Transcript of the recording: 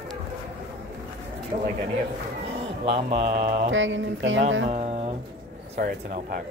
Do you like any of them? Llama. Dragon and panda. Llama. Sorry, it's an alpaca.